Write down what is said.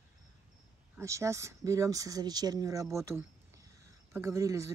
А сейчас беремся за вечернюю работу. Поговорили с